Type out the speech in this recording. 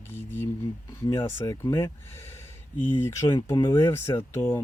і м'яса, як ми. І якщо він помилився, то.